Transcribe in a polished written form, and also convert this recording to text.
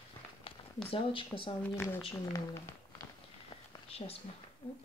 Вязалочек на самом деле очень много. Сейчас мы. Оп.